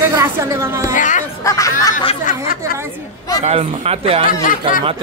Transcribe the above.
Qué gracia le van a dar eso. Entonces la gente va a decir, Calmate, Angie, calmate.